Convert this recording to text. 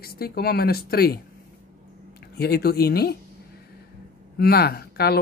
60, minus 3, yaitu ini. Nah, kalau